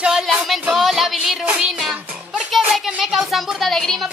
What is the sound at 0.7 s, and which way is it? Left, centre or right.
Music, centre.